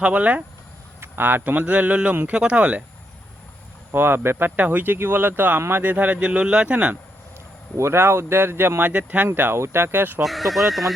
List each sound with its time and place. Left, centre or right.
0.0 s speech: right
1.0 s speech: right
3.9 s speech: right
4.5 s speech: right
7.8 s speech: right
8.8 s speech: right
10.2 s speech: centre